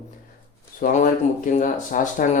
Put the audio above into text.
స్వామివారికి ముఖ్యంగా సాష్టాంగ.